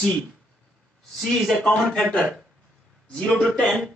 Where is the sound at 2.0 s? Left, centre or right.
Centre.